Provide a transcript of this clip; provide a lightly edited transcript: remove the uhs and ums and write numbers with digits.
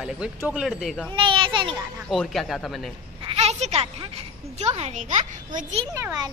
वाले को एक चॉकलेट देगा। नहीं, ऐसा नहीं कहा था। और क्या कहा था मैंने? ऐसे कहा था, जो हारेगा वो जीतने वाला।